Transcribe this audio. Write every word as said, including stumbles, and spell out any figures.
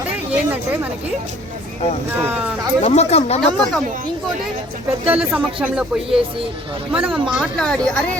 అంటే ఏంటంటే మనకి ఆ, నమ్మకం. నమ్మకము. ఇంకోటి, పెద్దల సమక్షంలో పోయేసి మనం మాట్లాడి అరే.